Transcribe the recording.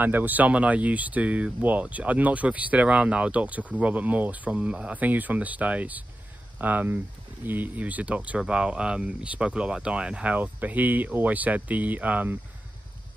And there was someone I used to watch, I'm not sure if he's still around now, a doctor called Robert Morse from, I think he was from the States. He was a doctor about, he spoke a lot about diet and health, but he always said the